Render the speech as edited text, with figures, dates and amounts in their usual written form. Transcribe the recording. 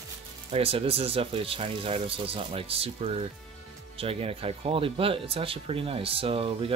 Like I said, this is definitely a Chinese item, so it's not like super gigantic high quality, but it's actually pretty nice. So we